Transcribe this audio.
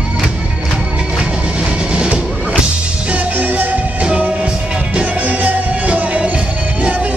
Never let go, never let go, never.